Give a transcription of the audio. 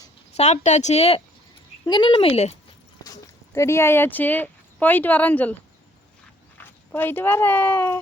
சாப்பிட்டாச்சு. இங்கே நில்லு மயிலு. ரெடி ஆயாச்சு. போயிட்டு வரேன்னு சொல்லு. போயிட்டு வரேன்.